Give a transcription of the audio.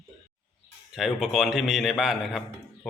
ใช้อุปกรณ์ที่มีในบ้านนะครับ